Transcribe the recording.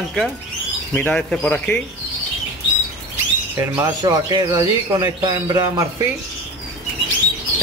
Mira este por aquí. El macho aquel de allí con esta hembra marfil.